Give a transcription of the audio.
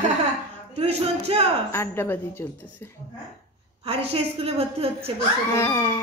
তুমি শুনছো? আড্ডাবাজি চলতেছে। ফারিসা স্কুলে ভর্তি হচ্ছে বছর। হ্যাঁ।